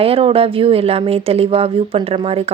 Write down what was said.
டயரோட view எல்லாமே தெளிவாக view பண்ணுற மாதிரி.